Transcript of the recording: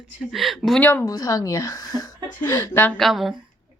무념무상이야. 난까몽.